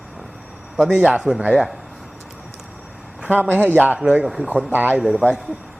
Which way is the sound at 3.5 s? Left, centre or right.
Right.